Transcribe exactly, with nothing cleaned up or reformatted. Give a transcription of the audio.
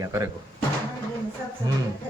કરે. હમ.